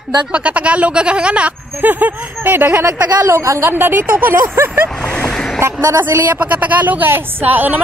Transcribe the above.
Dag pagkatagalog ang anak. Eh, daghan nagtagalog. Ang ganda dito ko no. Takda na si Lia pagkatagalog, guys. Sa naman.